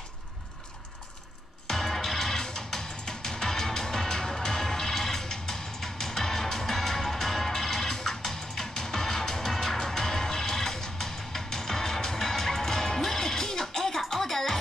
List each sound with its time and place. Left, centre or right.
1.7 s music: centre